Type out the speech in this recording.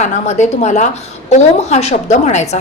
कानामध्ये तुम्हाला ओम हा शब्द म्हणायचा.